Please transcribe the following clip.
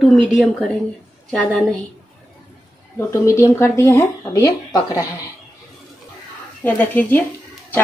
To medium करेंगे, ज़्यादा नहीं। लो टू मीडियम कर दिए हैं। अब ये पक रहा है। ये देख लीजिए।